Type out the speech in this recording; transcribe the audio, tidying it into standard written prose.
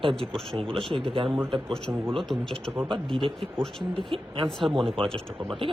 Type যে কোশ্চেনগুলো, সেই জ্ঞানমূলক টাইপ কোশ্চেনগুলো তুমি চেষ্টা করবা ডিরেক্টলি কোশ্চেন দেখে অ্যান্সার মনে করার চেষ্টা করবা, ঠিক আছে?